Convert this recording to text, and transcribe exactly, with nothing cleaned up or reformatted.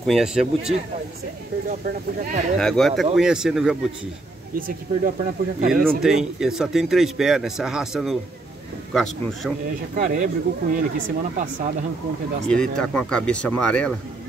Conhece jabuti? Esse aqui perdeu a perna pro jacaré. Agora tá conhecendo o jabuti. Esse aqui perdeu a perna pro jacaré. Ele não tem, ele só tem três pernas, está arrastando o casco no chão. É, jacaré brigou com ele aqui semana passada, arrancou um pedaço. E ele tá com a cabeça amarela.